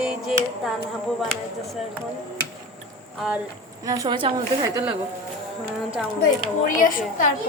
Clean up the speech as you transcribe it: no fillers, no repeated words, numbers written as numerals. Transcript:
এই যে তানহাবু বানাইতেছে এখন। আর না, সবাই চামচ দিয়ে খাইতে লাগো। চামচ দিয়ে খাবো। তারপর।